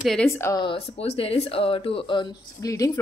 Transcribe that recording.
There is suppose there is bleeding.